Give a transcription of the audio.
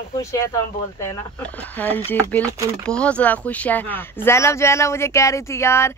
खुश है तो हम बोलते हैं ना। हाँ जी बिल्कुल, बहुत ज़्यादा खुश है। हाँ। ज़ैनब जो है ना मुझे कह रही थी यार।